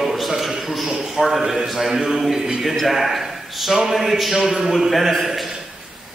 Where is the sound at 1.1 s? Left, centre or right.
Centre.